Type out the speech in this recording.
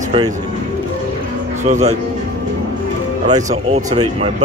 It's crazy. So it's like, I like to alternate my